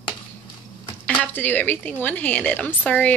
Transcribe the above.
I have to do everything one-handed. I'm sorry.